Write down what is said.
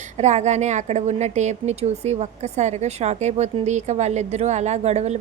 రాగానే అక్కడ ఉన్న టేప్ని చూసి ఒక్కసారిగా షాక్ అయిపోతుంది. ఇక వాళ్ళిద్దరూ అలా గొడవలు.